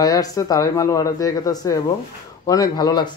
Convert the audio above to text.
আসছে তারাই মাল অর্ডার দিয়ে গেছে এবং অনেক ভালো লাগছে।